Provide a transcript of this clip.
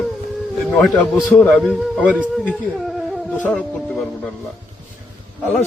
এই 9টা বছর আমি আমার স্ত্রীকে দোষারোপ করতে পারবো না আল্লাহ। আল্লাহ।